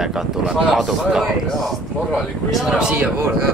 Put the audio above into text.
Tuleb maduka. Korralikult. See tuleb siiapoole ka.